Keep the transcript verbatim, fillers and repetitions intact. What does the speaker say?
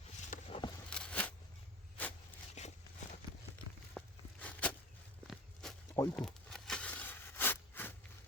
어이구.